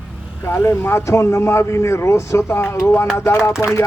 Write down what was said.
કાલે માથો નમાવીને રોવાના દાડા પણ.